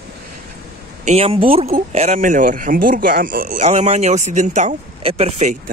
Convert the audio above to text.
Em Hamburgo era melhor. Hamburgo, a Alemanha Ocidental é perfeita.